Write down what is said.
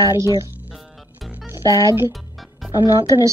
Out of here. Fag. I'm not gonna.